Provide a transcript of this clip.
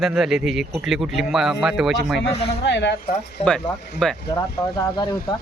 झाले त्याची कुठली कुठली महत्वाची मैदान? मैदानात राहिला आता. बर बर. जरा आता आजारी होता.